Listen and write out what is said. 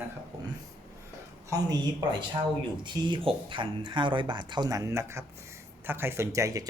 นะครับผม ห้องนี้ปล่อยเช่าอยู่ที่ 6,500 บาทเท่านั้นนะครับ ถ้าใครสนใจอยากจะ